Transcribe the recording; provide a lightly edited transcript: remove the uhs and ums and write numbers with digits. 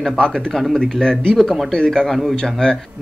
என்னை பார்க்கறதுக்கு அனுமதிக்கல, தீபக்கை மட்டும் எதுக்காக அனுபவிச்சாங்க?